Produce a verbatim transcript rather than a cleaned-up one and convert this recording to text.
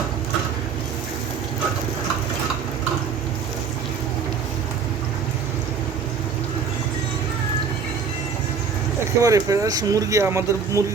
একেবারে ফ্রেশ মুরগি, আমাদের মুরগি।